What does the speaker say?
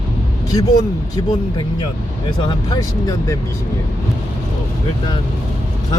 기본 100년에서 한 80년 된 미싱이에요. 일단.